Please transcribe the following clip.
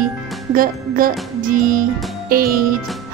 G G G H.